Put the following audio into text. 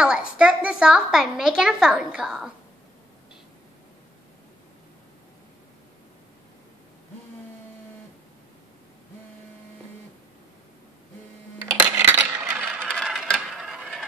Now let's start this off by making a phone call.